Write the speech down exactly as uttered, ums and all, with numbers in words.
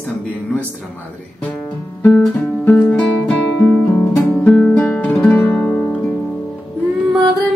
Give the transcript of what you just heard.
También nuestra madre. Madre.